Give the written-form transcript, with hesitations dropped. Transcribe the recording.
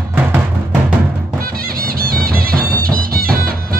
(no speech)